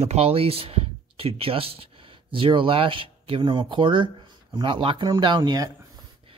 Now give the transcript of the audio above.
The polys to just zero lash, giving them a quarter. I'm not locking them down yet.